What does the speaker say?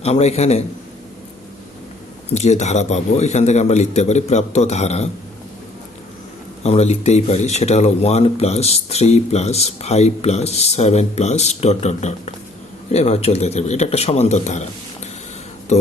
আমরা এখানে যে ধারা পাবো, এখান থেকে আমরা লিখতে পারি প্রাপ্ত ধারা আমরা লিখতেই পারি, সেটা হলো 1 plus 3 plus 5 plus 7 plus dot dot dot, এভাবে চলতে থাকবে। এটা একটা সমান্তর ধারা। তো।